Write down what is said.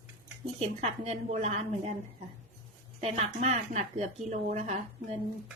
มีเข็มขัดเงินโบราณเหมือนกันค่ะ แต่หนักมากหนักเกือบกิโลนะคะ เงิน